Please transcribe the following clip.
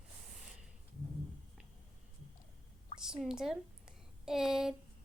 Şimdi.